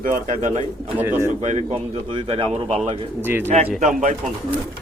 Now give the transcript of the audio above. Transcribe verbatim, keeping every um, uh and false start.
দেওয়ার কায়দা নাই আমার। দর্শক বাইরে কম যত দিতে পারি আমারও ভালো লাগে। জি, জি, জি। একদম ভাই পনেরোশো টাকা।